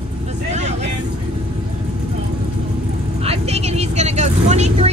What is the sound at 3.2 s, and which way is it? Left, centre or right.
Speech, right.